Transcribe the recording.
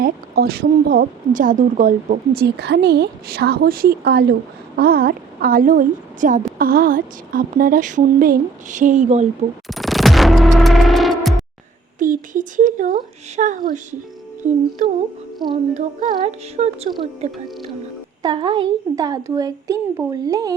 এক অসম্ভব জাদুর গল্প, যেখানে সাহসী আলো আর আলোই জাদু। আজ আপনারা শুনবেন সেই গল্প। তিথি ছিল সাহসী, কিন্তু অন্ধকার সহ্য করতে পারত না। তাই দাদু একদিন বললেন।